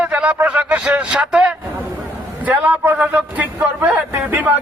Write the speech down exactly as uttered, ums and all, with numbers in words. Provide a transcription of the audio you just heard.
জেলা প্রশাসকের সাথে জেলা প্রশাসক ঠিক করবে।